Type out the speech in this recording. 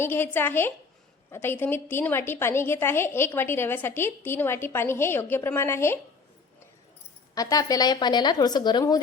घ्यायचं आहे. आता इथे मी 3 वाटी पाणी घेत आहे. 1 वाटी रव्यासाठी 3 वाटी पाणी हे योग्य प्रमाण आहे. आता आपल्याला या पाण्याला थोडंसं गरम होऊ.